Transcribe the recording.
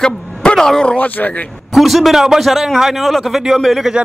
Ka bidhaabi ruwa sheegay. Kursi binaa bashar en haynin oo la ka fadhiyo meeli ka.